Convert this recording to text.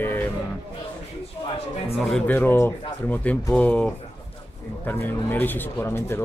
Onor del vero, primo tempo in termini numerici sicuramente.